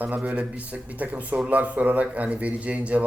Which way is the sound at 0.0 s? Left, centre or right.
Centre.